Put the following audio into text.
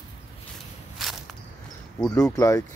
Would look like.